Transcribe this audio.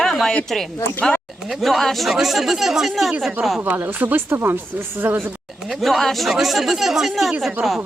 Я маю три. Ну а що? Особисто вам скільки заборгували? Особисто вам Ну а що? Особисто вам скільки заборгували?